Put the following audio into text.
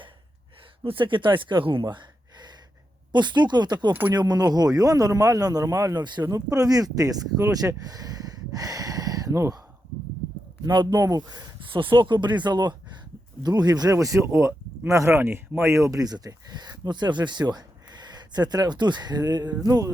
Ну, це китайська гума. Постукав тако по ньому ногою, о, нормально, нормально, все. Ну, провір тиск. Коротше, ну, на одному сосок обрізало, другий вже ось о, на грані має обрізати. Ну, це вже все. Це треба тут, ну,